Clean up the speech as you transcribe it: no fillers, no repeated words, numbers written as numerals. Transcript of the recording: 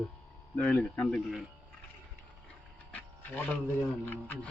இந்த வயலுக்கு கண்டிப்பாக. ஓட்டல் தெரியாம.